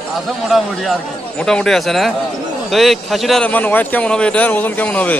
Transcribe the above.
আছে মোটামুটি আর কি। মোটামুটি আছে না? তো এই খাসিটার মানে ওয়েট কেমন হবে, এটার ওজন কেমন হবে?